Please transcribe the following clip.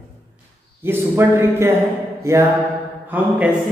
ये super tree क्या है या हम कैसे